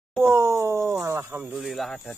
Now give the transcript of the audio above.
Oh, alhamdulillah ada.